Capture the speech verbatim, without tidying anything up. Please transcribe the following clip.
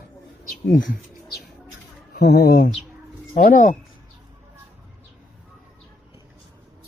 Oo. Ano?